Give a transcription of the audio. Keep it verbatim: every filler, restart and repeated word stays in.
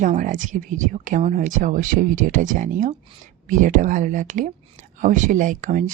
আমার আজকের ভিডিও কেমন হয়েছে অবশ্যই ভিডিওটা জানিও। ভিডিওটা ভালো লাগলে অবশ্যই লাইক, কমেন্ট।